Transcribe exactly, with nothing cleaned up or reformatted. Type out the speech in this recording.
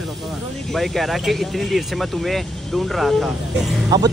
भाई कह रहा है कि इतनी देर से मैं तुम्हें ढूंढ रहा था। अब।